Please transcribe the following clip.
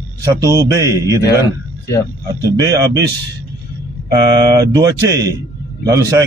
1B gitu kan. Siap. 1B habis, 2C. Lalu saya